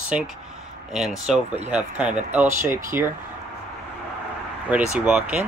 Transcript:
Sink and the stove, but you have kind of an L shape here right as you walk in.